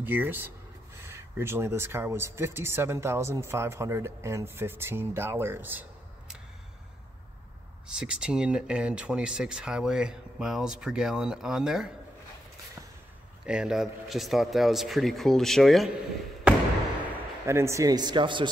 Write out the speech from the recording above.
Gears. Originally, this car was $57,515. 16 and 26 highway miles per gallon on there. And I just thought that was pretty cool to show you. I didn't see any scuffs or